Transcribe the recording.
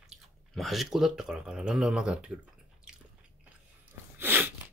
まあ、端っこだったからかな。だんだんうまくなってくる。